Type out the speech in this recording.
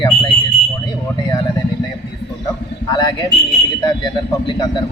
Apply చేసుకొని ఓటేయాలనే నిర్ణయం తీసుకుంటాం. అలాగే మీ మిగతా జనరల్ పబ్లిక్ అందరూ.